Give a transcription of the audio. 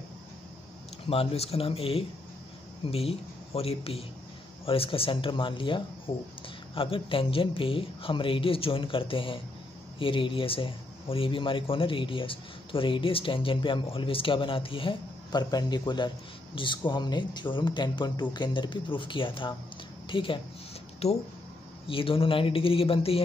मान लो इसका नाम ए, बी और ये पी, और इसका सेंटर मान लिया ओ। अगर टेंजेंट पे हम रेडियस ज्वाइन करते हैं, ये रेडियस है और ये भी हमारे कौन है, रेडियस, तो रेडियस टेंजेंट पे हम ऑलवेज क्या बनाती है, परपेंडिकुलर, जिसको हमने थ्योरम 10.2 के अंदर भी प्रूफ किया था। ठीक है, तो ये दोनों 90 डिग्री के बनते ही हैं।